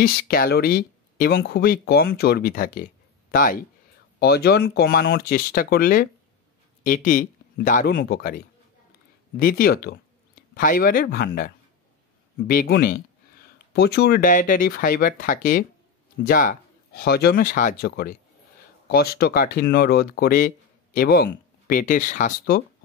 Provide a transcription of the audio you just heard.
30 calorie এবং খুবই কম চর্বি থাকে, তাই ওজন কমানোর চেষ্টা করলে এটি দারুণ উপকারী। দ্বিতীয়ত, ফাইবারের ভাণ্ডার। বেগুনে প্রচুর ডায়েটারি ফাইবার থাকে, যা হজমে সাহায্য করে, কোষ্ঠকাঠিন্য রোধ করে এবং পেটের স্বাস্থ্য।